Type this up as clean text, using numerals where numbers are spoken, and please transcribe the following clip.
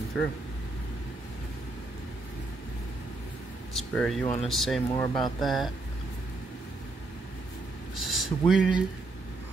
Through. Spirit, you want to say more about that? Sweetie.